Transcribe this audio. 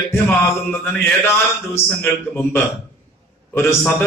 ലഭ്യമാകുന്നതിന് ഏതാനും ദിവസങ്ങൾക്ക് മുമ്പ് ഒരു.